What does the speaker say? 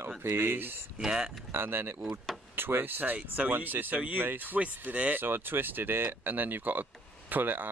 Piece, yeah, and then it will twist. Rotate. So once it's in you place. Twisted it. So I twisted it, and then you've got to pull it out.